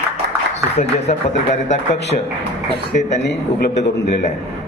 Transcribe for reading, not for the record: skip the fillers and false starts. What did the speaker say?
सुसज्ज असा पत्रकारिता कक्ष ते त्यांनी उपलब्ध करून दिलेला आहे.